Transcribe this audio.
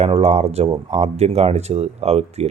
ആർജവം ആദ്യം കാണിച്ചത് ആ വ്യക്തിയല്ലേ.